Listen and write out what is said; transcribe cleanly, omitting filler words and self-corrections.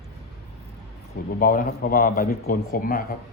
ขูดเบาๆนะครับ เพราะว่าใบมีดโกนคมมากครับ